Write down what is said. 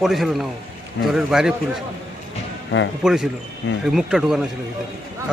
পড়েছিল না, ও জলের বাইরে পড়েছিল। উপরে ছিল, এই মুখটা ঢোকানো ছিল ভিতরে।